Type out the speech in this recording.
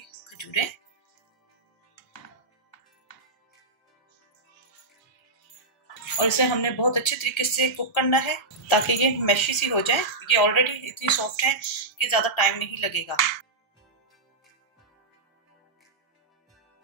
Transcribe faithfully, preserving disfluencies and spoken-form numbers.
खजूरें और इसे हमने बहुत अच्छे तरीके से कुक करना है ताकि ये मैशी सी हो जाए। ये ऑलरेडी इतनी सॉफ्ट है कि ज़्यादा टाइम नहीं लगेगा।